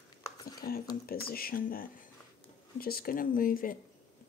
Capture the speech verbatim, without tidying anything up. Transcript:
I think I haven't positioned that. I'm just gonna move it.